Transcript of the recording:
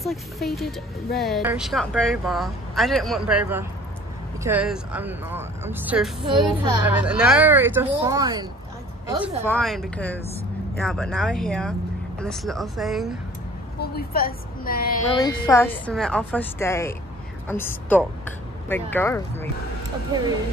It's like faded red. She got boba. I didn't want boba because I'm so full from everything. No, it's a fine. It's fine because, yeah, but now we're here and this little thing. When we first met. When we first met, our first date. I'm stuck. Let go of me. A period.